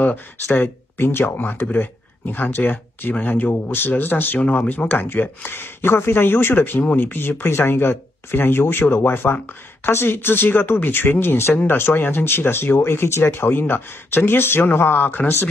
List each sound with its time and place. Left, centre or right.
0.0 s speech: left